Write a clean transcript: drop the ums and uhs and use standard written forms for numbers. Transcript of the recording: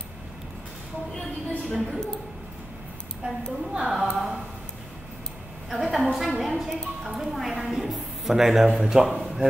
Không, đưa chỉ bàn cứng thôi. Bàn cứng ở cái tầng màu xanh của em chị, ở bên ngoài này nhé. Phần này là phải chọn hay.